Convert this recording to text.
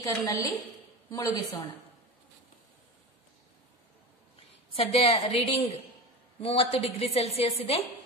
ಬೀಕರ್ನಲ್ಲಿ ಮುಳುಗಿಸೋಣ. ಸದ್ಯ reading 30 degree Celsius ಇದೆ.